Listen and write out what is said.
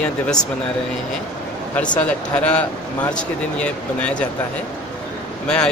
दिवस मना रहे हैं। हर साल 18 मार्च के दिन यह मनाया जाता है। मैं।